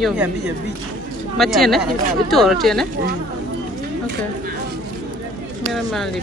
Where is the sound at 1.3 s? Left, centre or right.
Centre.